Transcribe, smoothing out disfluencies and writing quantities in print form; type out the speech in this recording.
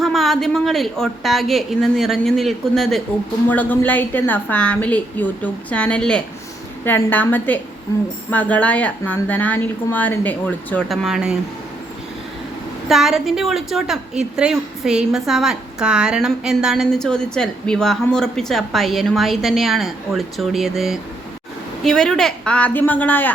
മാധ്യമങ്ങളിൽ ഒട്ടാകെ ഇന്ന് നിറഞ്ഞു നിൽക്കുന്നത് ഉപ്പും മുളകും ലൈറ്റ് എന്ന ഫാമിലി യൂട്യൂബ് ചാനലിലെ രണ്ടാമത്തെ മകളായ നന്ദന അനിൽകുമാറിന്റെ ഒളിച്ചോട്ടമാണ്. താരത്തിന്റെ ഒളിച്ചോട്ടം ഇത്രയും ഫേമസ് ആവാൻ കാരണം എന്താണെന്ന് ചോദിച്ചാൽ വിവാഹമുറപ്പിച്ച പയ്യനുമായി തന്നെയാണ് ഒളിച്ചോടിയത്. ഇവരുടെ ആദ്യ മകളായ